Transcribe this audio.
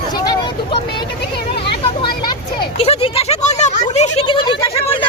সেখানে দুটো মেয়েকে দেখে এদের এত ভয় লাগছে। কিছু জিজ্ঞাসা করলো পুলিশ? কি কিছু জিজ্ঞাসা করলো?